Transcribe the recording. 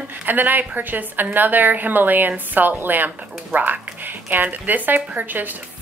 And then I purchased another Himalayan salt lamp rock. And this I purchased